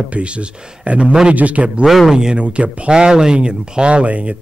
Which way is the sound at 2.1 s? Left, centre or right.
Right.